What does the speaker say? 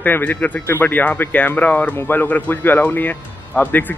हैं, विजिट कर सकते हैं, बट यहाँ पे कैमरा और मोबाइल वगैरह कुछ भी अलाउ नहीं है। आप देख सकते।